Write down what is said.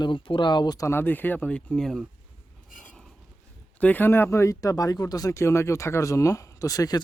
এবং পুরা অবস্থা না দেখেই আপনারা ইট নিয়ে নেন। তো এখানে আপনারা ইটটা বাড়ি করতেছেন কেউ না কেউ থাকার জন্য, তো সেক্ষেত্রে।